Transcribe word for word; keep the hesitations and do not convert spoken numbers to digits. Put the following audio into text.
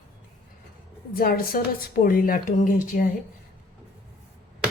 जाडसरच पोळी लाटून घ्यायची आहे.